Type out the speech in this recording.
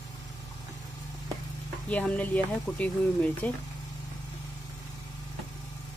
ये हमने लिया है कुटी हुई मिर्चें।